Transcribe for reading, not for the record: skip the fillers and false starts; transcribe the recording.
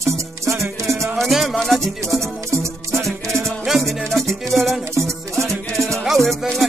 Onema na tindibala na byose. Nemine na tindibala na byose. Nawe mpenga.